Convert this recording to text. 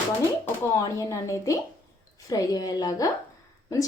ఒక ఆనియన్ అనేది ఫ్రై అయ్యేలాగా. మంచి.